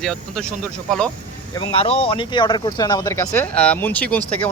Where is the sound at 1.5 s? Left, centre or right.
Centre.